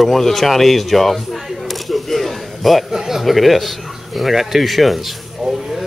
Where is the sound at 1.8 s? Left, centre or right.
Centre.